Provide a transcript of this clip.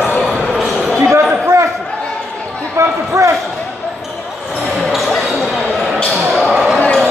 Keep up the pressure. Keep up the pressure.